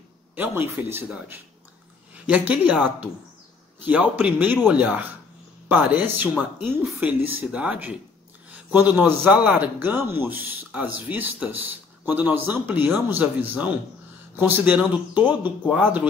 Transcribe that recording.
é uma infelicidade. E aquele ato que ao primeiro olhar parece uma infelicidade, quando nós alargamos as vistas, quando nós ampliamos a visão, considerando todo o quadro.